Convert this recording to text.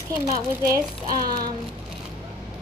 Came out with this.